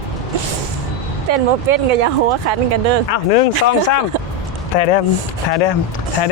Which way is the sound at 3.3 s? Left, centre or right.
Left.